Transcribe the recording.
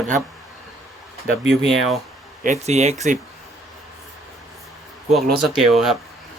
ครับ WPL SCX 10 พวกรถสเกลครับ